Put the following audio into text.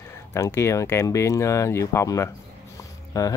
Đằng kia kèm pin dự phòng nè.